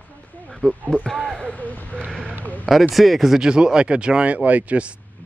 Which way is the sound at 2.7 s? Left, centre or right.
Centre.